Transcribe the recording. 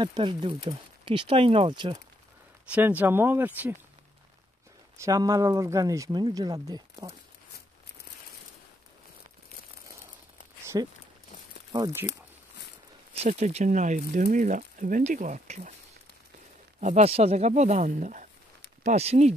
È perduto. Chi sta in ozio senza muoversi si ammala l'organismo, inutile a dire. Sì, oggi 7 gennaio 2024, ha passato Capodanno, passano i